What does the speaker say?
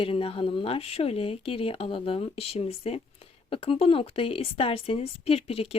Yerine hanımlar şöyle geriye alalım işimizi. Bakın bu noktayı isterseniz pirpirik.